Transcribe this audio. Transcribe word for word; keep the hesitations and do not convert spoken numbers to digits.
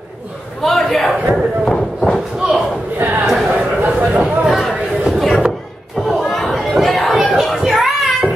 Come on, Jeff. Oh. Yeah. Kick your ass.